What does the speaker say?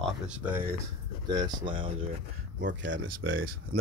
Office space, desk, lounger, more cabinet space.